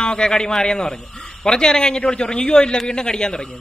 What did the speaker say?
Okay കടി മാറിയെന്ന് പറഞ്ഞു. കുറച്ച് നേരം കഴിഞ്ഞിട്ട് വിളിച്ചു പറഞ്ഞു, അയ്യോ ഇല്ല വീണ്ടും കടിക്കാൻ തുടങ്ങി.